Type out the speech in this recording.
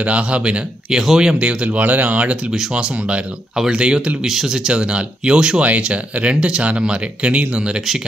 രാഹാബിന് യഹോവയാം ദൈവത്തിൽ വളരെ ആഴത്തിൽ വിശ്വാസമുണ്ടായിരുന്നു. അവൾ ദൈവത്തിൽ വിശ്വസിച്ചതിനാൽ യോശുവ അയച്ച 2 ചാരന്മാരെ കെണിയിൽ നിന്ന് രക്ഷിക്കാൻ